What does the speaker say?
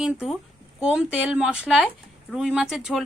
কিন্তু কম তেল মশলায় রুই মাছের ঝোল।